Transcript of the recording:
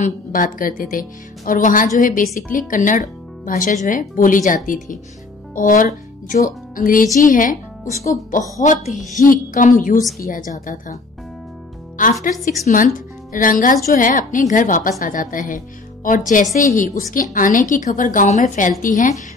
बात करते थे और वहाँ जो है बेसिकली कन्नड़ भाषा जो है बोली जाती थी और जो अंग्रेजी है उसको बहुत ही कम यूज़ किया जाता था। आफ्टर 6 मंथ रंगास जो है अपने घर वापस आ जाता है और जैसे ही उसके आने की खबर गांव में फैलती है।